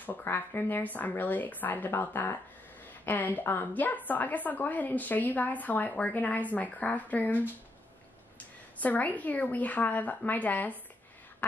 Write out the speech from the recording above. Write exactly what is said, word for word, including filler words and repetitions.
Craft room there, so I'm really excited about that. And um, yeah, so I guess I'll go ahead and show you guys how I organize my craft room. So right here we have my desk.